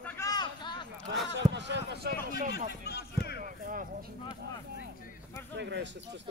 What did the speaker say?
Przegra jeszcze z.